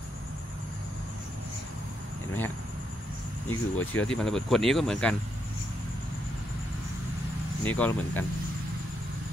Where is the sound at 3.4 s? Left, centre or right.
Left.